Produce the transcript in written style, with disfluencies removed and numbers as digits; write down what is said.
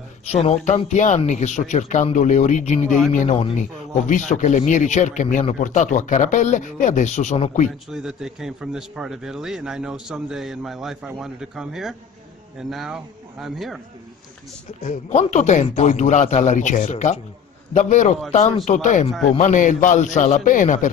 Sono tanti anni che sto cercando le origini dei miei nonni. Ho visto che le mie ricerche mi hanno portato a Carapelle e adesso sono qui. Quanto tempo è durata la ricerca? Davvero tanto tempo, ma ne è valsa la pena.